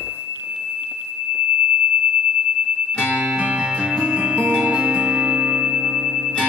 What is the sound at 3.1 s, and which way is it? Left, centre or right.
Music, right.